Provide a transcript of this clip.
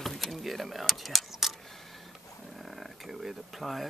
We can get him out here. Okay, where the pliers.